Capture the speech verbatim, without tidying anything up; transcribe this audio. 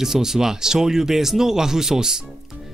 ソースは醤油ベースの和風ソース。